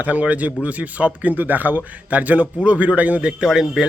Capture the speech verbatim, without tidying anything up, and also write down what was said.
থানগড়ের যে বুড়ো শিব সব কিন্তু দেখাবো, তার জন্য পুরো ভিডিওটা কিন্তু দেখতে পারেন। বেল।